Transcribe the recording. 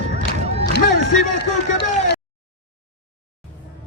Merci beaucoup, Québec!